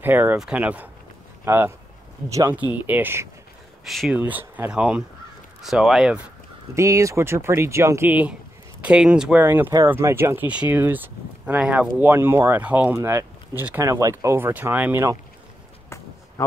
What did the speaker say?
Pair of kind of junky-ish shoes at home. So I have these, which are pretty junky. Caden's wearing a pair of my junky shoes, and I have one more at home that just kind of like over time, you know, I